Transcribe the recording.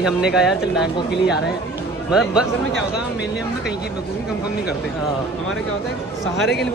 हमने कहा यार चल बैंकॉक के लिए जा रहे हैं, मतलब बस असल में क्या होता है, मेनली हम ना कहीं की बुकिंग कंफर्म नहीं करते। हाँ। हमारे क्या होता है, सहारे के लिए।